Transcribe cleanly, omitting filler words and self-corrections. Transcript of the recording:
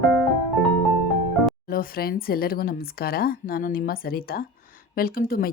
Hello friends, ಎಲ್ಲರಿಗೂ ನಮಸ್ಕಾರ. ನಾನು ನಿಮ್ಮ ಸರಿತಾ. Welcome to my.